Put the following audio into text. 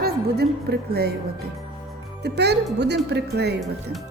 Зараз будемо приклеювати. Тепер будемо приклеювати.